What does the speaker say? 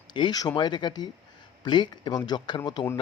এই সময়রেখাটি প্লেগ এবং যক্ষ্মার মতো অন্যান্য।